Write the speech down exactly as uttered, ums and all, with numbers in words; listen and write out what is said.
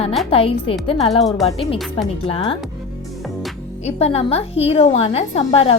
தயிர் சேர்த்து நல்லா ஒரு வாட்டி மிக்ஸ் பண்ணிக்கலாம். இப்போ நம்ம ஹீரோவான சம்பா.